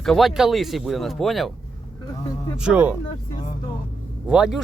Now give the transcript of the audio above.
Вадька лисий буде у нас, поняв? Що? На всі 100. Вадюш.